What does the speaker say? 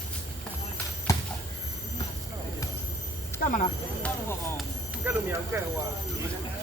ကတ်မလား။ ကတ်လို့မရဘူးကတ်ဟို။